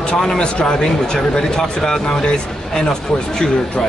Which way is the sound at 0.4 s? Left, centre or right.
Left.